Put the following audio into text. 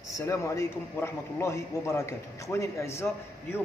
السلام عليكم ورحمة الله وبركاته. إخواني الأعزاء، اليوم.